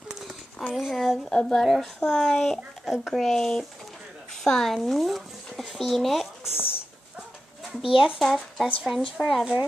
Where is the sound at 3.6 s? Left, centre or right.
Centre.